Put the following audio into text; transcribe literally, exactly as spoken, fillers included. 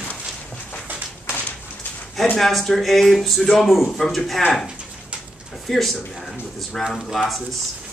Headmaster Abe Sudomu from Japan, a fearsome man with his round glasses.